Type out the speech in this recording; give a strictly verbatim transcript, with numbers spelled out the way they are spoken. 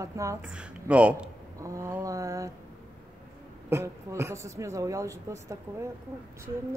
patnáct. No. Ale jako zase mě zaujal, že byl takový jako příjemný.